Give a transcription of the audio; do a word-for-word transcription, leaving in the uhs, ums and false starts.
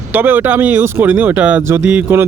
তবে ওটা আমি ইউজ করিনি। ওটা যদি কোনো